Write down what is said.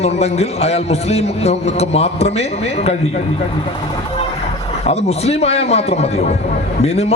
ഉണ്ടെങ്കിൽ അയാൾ മുസ്ലിംക്ക് മാത്രമേ കഴിയൂ. അത് മുസ്ലിം ആയാൽ മാത്രം മതിയോ? മിനിമം.